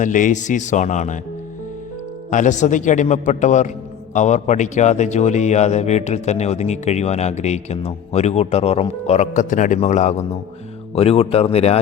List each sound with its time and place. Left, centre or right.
0.0 s speech: left
2.3 s speech: left